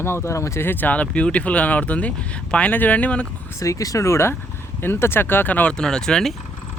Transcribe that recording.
అవతారం వచ్చేసి చాలా బ్యూటిఫుల్గా కనబడుతుంది. పైన చూడండి మనకు శ్రీకృష్ణుడు కూడా ఎంత చక్కగా కనబడుతున్నాడో చూడండి.